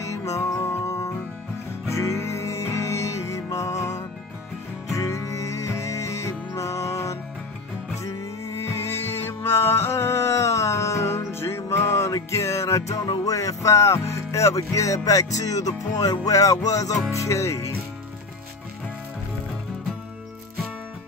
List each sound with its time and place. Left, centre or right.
0.1 s music: left
15.0 s music: left
17.1 s music: left